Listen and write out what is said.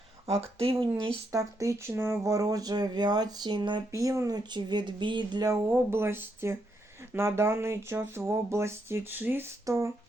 Активність тактичної ворожої авіації на півночі, відбій для області. На даний час в області чисто.